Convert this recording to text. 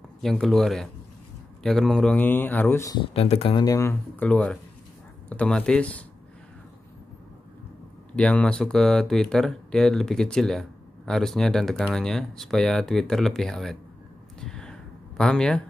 yang keluar ya. Dia akan mengurangi arus dan tegangan yang keluar. Otomatis yang masuk ke tweeter dia lebih kecil ya arusnya dan tegangannya, supaya tweeter lebih awet. Paham ya?